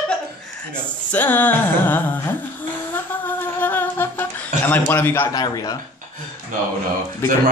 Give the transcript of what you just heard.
And like one of you got diarrhea. No, no. Because